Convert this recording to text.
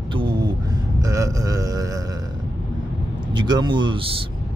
Digamos,